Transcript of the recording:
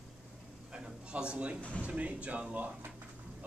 Kind of puzzling to me, John Locke.